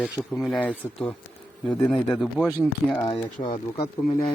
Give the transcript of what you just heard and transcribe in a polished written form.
Якщо помиляється, то людина йде до боженьки, а якщо адвокат помиляється,